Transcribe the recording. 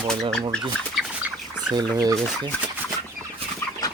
Broiler মুরগি sell হয়ে গেছে।